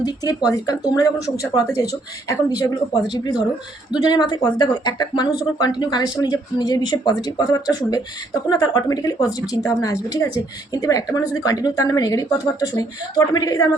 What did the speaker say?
দুদিক থেকে পজিটিভ, কারণ তোমরা যখন সংসার করাতে চাইছো, এখন বিষয়গুলোকে পজিটিভলি ধরো, দুজনের মাথায় পজিটিভ। দেখো, একটা মানুষ যখন কন্টিনিউ কানের সামনে নিজের নিজের বিষয়ে পজিটিভ কথাবার্তা শুনবে, তখন না তার অটোমেটিক্যালি পজিটিভ চিন্তাভাবনা আসবে, ঠিক আছে? কিন্তু এবার একটা মানুষ যদি কন্টিনিউ তার নামে নেগেটিভ কথাবার্তা শুনে, তো অটোমেটিক্যালি তার মাথায়।